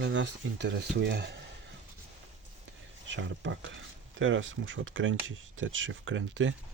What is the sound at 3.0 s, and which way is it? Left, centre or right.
Speech, right.